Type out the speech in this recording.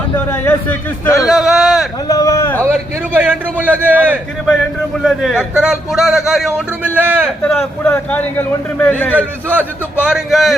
ஆண்டவராய் இயேசு கிறிஸ்து நல்லவர். நல்லவர். அவர் கிருபை என்றும் உள்ளது. அவர் கிருபை என்றும் உள்ளது. கர்த்தரால் கூடாத காரியம் ஒன்றுமில்லை. கர்த்தரால் கூடாத காரியங்கள் ஒன்றுமே இல்லை. நீங்கள் விசுவாசித்து பாருங்கள்.